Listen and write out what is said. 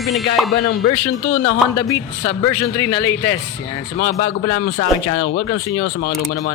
Pinagkaiba ng version 2 na Honda Beat sa version 3 na latest. Yan. Sa mga bago pa lamang sa aking channel, welcome sa inyo. Sa mga luma naman,